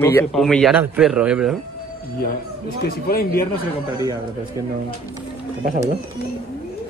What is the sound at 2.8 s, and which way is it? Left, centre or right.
Speech, left.